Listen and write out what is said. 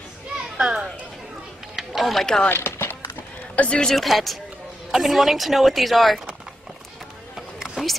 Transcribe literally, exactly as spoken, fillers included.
Uh. Oh my god. A Zuzu pet. I've been wanting to know what these are. Have you seen